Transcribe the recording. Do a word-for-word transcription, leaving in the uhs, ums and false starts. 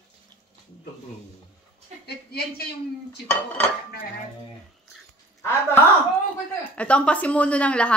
Yan siya yung chief ko. Na, Aba! Oo, basta. Ito ang pasimuno ng lahat.